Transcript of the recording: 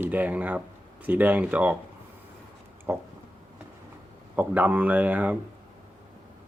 สีแดงนะครับ สีแดงจะออกดำเลยนะครับ